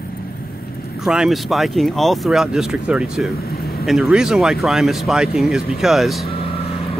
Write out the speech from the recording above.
Crime is spiking all throughout District 32. And the reason why crime is spiking is because